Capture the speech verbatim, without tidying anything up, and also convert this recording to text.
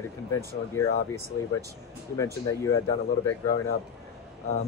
to conventional gear, obviously, which you mentioned that you had done a little bit growing up. Um,